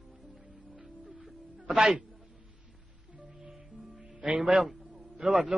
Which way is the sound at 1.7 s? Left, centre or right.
Centre.